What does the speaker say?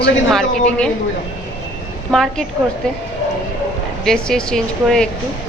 মার্কেটিংয়ে, market করতে, dress trace change করে একটু।